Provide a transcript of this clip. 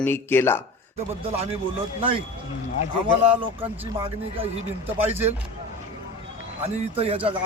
केला. बद्दल आम्ही बोलत नाही. आम्हाला लोकांची मागणी का ही भिंत पाहिजे आणि इथं याच्या.